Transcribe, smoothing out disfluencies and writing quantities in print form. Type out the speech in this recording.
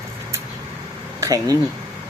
แข็งนิดนึง